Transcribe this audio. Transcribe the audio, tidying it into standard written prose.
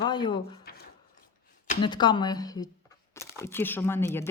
Нитками ті, що в мене є.